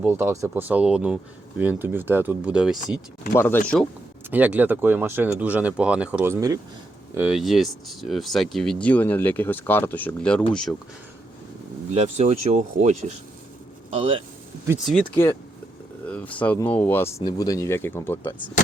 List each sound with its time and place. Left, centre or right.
0.0 s speech: centre
3.3 s speech: centre
4.3 s speech: centre
11.9 s speech: right
15.0 s speech: centre